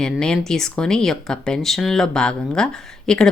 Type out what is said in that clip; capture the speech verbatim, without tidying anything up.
నిర్ణయం తీసుకొని ఈ యొక్క పెన్షన్లో భాగంగా ఇక్కడ.